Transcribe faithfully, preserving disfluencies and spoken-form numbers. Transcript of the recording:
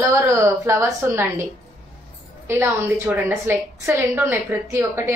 Over flowers ఉందండి. ఇలా ఉంది చూడండి, అసలు ఎక్సలెంట్ ఉన్నాయి ప్రతి ఒక్కటి.